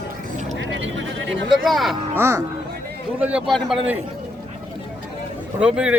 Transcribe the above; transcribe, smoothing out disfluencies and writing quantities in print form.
ముందట దూరం చెప్పాలి మనని. ఇప్పుడు మీరు.